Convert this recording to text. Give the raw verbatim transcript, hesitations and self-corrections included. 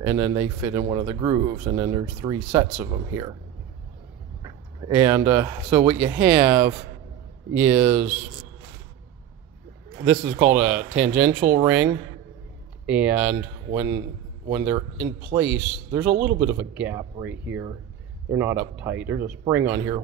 And then they fit in one of the grooves, and then there's three sets of them here. And uh, so what you have is, this is called a tangential ring, and when, when they're in place, there's a little bit of a gap right here. They're not up tight. There's a spring on here.